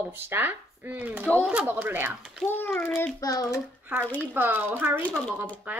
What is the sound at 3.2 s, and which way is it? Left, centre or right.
Speech, left.